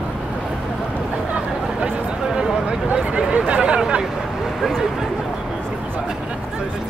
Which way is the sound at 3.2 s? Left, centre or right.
Centre.